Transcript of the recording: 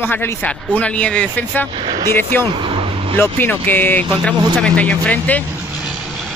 Vamos a realizar una línea de defensa, dirección Los Pinos, que encontramos justamente ahí enfrente.